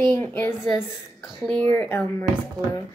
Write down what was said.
Thing is this clear Elmer's glue.